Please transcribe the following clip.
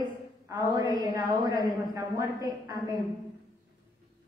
Ahora y en la hora de nuestra muerte. Amén.